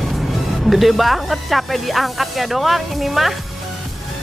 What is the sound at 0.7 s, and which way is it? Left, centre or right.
Speech, centre.